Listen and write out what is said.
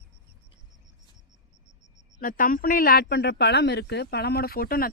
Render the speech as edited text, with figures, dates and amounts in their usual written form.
நான் தம்பனையில் ஆட் பண்ணுற பழம் இருக்குது. பழமோட ஃபோட்டோ நான்